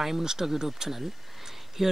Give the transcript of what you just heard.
Prime Stock YouTube channel. Here